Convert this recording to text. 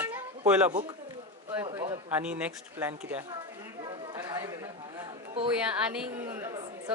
पयलो बूक? हय, पयलो. आनी नेक्स्ट प्लॅन कितें? पळोवया आनीक.